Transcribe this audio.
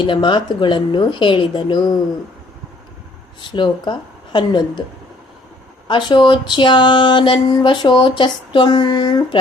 ಮಾತುಗಳನ್ನು ಹೇಳಿದನು. ಶ್ಲೋಕ 11. ಅಶೋಚ್ಯಾನನ್ವಶೋಚಸ್ತ್ವಂ.